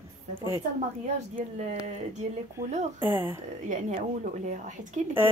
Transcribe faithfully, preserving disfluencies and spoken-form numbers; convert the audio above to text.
بزاف، وحتى ال mariage ديال ديال les couleurs. آه. يعني عولوا عليها، حيت كاين اللي.